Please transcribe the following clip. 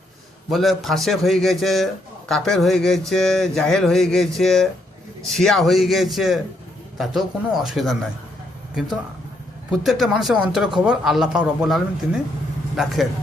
বলে ফাঁসেক হয়ে গেছে, কাফের হয়ে গেছে, জাহেল হয়ে গেছে, শিয়া হয়ে গেছে, তাতেও কোনো অসুবিধা নাই। কিন্তু প্রত্যেকটা মানুষের অন্তরের খবর আল্লাহ পাক রব্বুল আলামিন তিনি রাখেন।